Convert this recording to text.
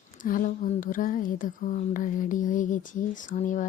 Hello বন্ধুরা, এই দেখো আমরা রেডি হয়ে গেছি শনিবার।